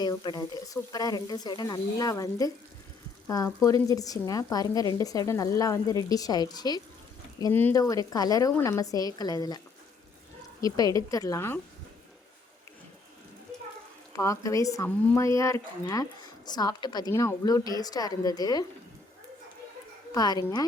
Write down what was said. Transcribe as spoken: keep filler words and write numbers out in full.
தேவைப்படாது. சூப்பராக ரெண்டு சைடும் நல்லா வந்து பொரிஞ்சிருச்சுங்க. பாருங்கள், ரெண்டு சைடும் நல்லா வந்து ரெட்டிஷ் ஆயிடுச்சு. எந்த ஒரு கலரும் நம்ம சேர்க்கலை இதில். இப்போ எடுத்துடலாம். பார்க்கவே செம்மையாக இருக்குங்க. சாப்பிட்டு பார்த்தீங்கன்னா அவ்வளோ டேஸ்ட்டாக இருந்தது. பாருங்கள்.